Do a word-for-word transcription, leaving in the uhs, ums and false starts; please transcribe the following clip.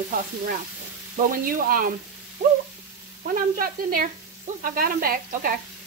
Toss them around. But when you, um, woo, when I'm dropped in there, ooh, I got them back. Okay.